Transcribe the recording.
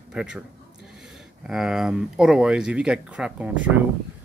petrol. Otherwise, if you get crap going through,